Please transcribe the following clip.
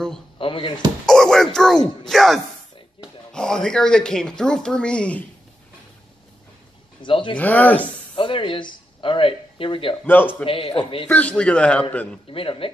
Oh my goodness. Oh, it went through! Yes! Thank you, Oh, the area came through for me! Is LJ Yes! Oh, there he is. All right, here we go. Now it's Hey, officially gonna happen. You made a mix.